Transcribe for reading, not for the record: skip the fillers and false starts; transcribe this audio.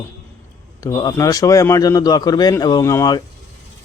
তো আপনারা সবাই আমার জন্য দোয়া করবেন এবং আমার।